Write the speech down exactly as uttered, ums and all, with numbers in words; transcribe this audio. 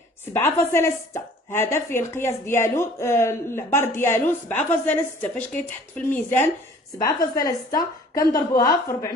سبعة فاصلة ستة. هذا فيه القياس ديالو، آه العبار ديالو سبعة فاصلة ستة. فاش كيتحط في الميزان سبعة فاصلة ستة كنضربوها في.